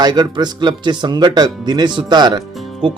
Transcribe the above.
Raigad press क्लबचे संघटक दिनेश सुतार, कोकण.